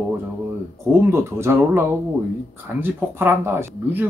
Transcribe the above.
저거 고음도 더 잘 올라오고 간지 폭발한다. 뮤즈.